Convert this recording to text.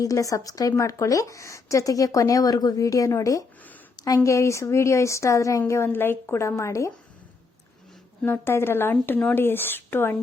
ಈಗಲೇ ಸಬ್ಸ್ಕ್ರೈಬ್ ಮಾಡ್ಕೊಳ್ಳಿ. ಜೊತೆಗೆ ಕೊನೆವರೆಗೂ ವಿಡಿಯೋ ನೋಡಿ. ಹಂಗೆ ಈ ವಿಡಿಯೋ ಇಷ್ಟ ಆದರೆ ಹಂಗೆ ಒಂದು ಲೈಕ್ ಕೂಡ ಮಾಡಿ. ನೋಡ್ತಾ ಇದ್ರಲ್ಲ, ಅಂಟು ನೋಡಿ ಎಷ್ಟು.